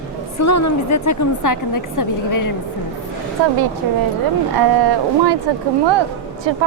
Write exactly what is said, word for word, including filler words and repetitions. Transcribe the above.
Sıla Hanım, bize takımınız hakkında kısa bilgi verir misiniz? Tabii ki veririm. Ee, Umay takımı çırpan